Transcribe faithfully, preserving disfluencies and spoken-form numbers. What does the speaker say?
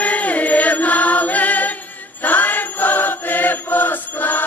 Та й копи поскладали.